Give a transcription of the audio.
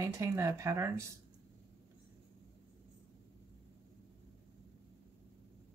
Maintain the patterns.